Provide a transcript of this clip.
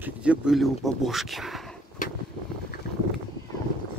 Где были у бабушки.